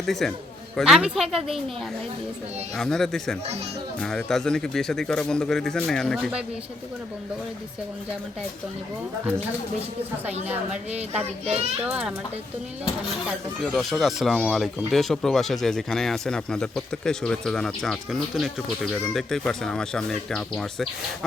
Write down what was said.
দিছেন? কয়জন? আমি ঠেকা দেই নাই, আমার দিয়ে চলে গেছে। আপনারা দিছেন? আরে তার জন্য কি বিয়ে শাদী করা বন্ধ করে দিছেন না আর নাকি? এখন ভাই বিয়ে শাদী করে বন্ধ করে দিচ্ছে। এখন যে আমার দায়িত্ব নিব, আমি বেশি কিছু চাই না, আমার দাদির দায়িত্ব আর আমার দায়িত্ব নিলে আমি তার কাছে। প্রিয় দর্শক, আসসালামু আলাইকুম। দেশ ও প্রবাসে যে যেখানে আছেন আপনাদের প্রত্যেককেই শুভেচ্ছা জানাচ্ছে আজকে নতুন একটি প্রতিবেদন। দেখতেই পারছেন আমার সামনে একটি আপু আসছে।